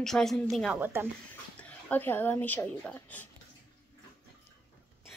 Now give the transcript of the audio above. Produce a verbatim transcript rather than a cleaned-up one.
Try something out with them. Okay, let me show you guys.